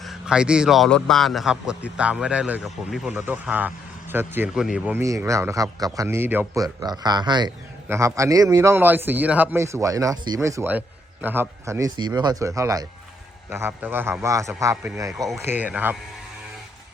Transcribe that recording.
ใครที่รอรถบ้านนะครับ กดติดตามไว้ได้เลยกับผมนิพนธ์ออโต้คาร์ชัดเจนกว่านี้บ่มีอีกแล้วนะครับ กับคันนี้เดี๋ยวเปิดราคาให้นะครับ อันนี้มีร่องรอยสีนะครับ ไม่สวยนะ สีไม่สวยนะครับคันนี้สีไม่ค่อยสวยเท่าไหร่ นะครับ แล้วก็ถามว่าสภาพเป็นไงก็โอเคนะครับ